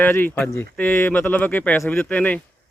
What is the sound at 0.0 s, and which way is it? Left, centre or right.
A man's voice, left.